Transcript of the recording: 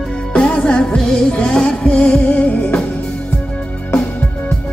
There's a phrase that fits.